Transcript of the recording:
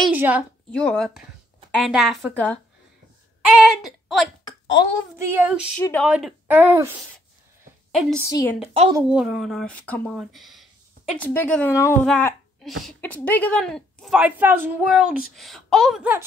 Asia, Europe, and Africa, and like all of the ocean on Earth and sea and all the water on Earth. Come on. It's bigger than all of that. It's bigger than 5,000 worlds. All of that.